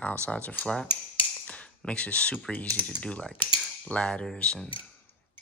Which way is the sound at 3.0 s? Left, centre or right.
Left.